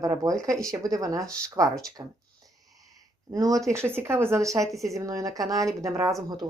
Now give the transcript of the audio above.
Бараболька, і ще буде вона з шкварочками. Ну от, якщо цікаво, залишайтеся зі мною на каналі, будемо разом готувати.